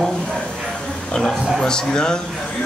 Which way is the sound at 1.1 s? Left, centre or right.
Centre.